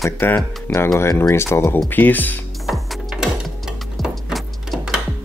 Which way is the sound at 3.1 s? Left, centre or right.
Centre.